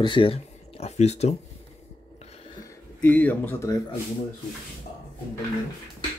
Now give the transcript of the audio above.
Apreciar a Fisto. Y vamos a traer a alguno de sus compañeros.